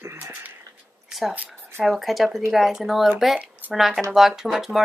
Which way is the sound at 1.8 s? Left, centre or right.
Centre.